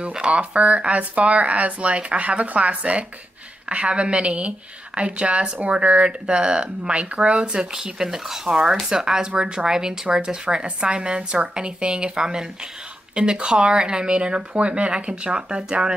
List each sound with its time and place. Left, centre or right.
0.0 s a woman's voice: right
7.7 s a woman's voice: centre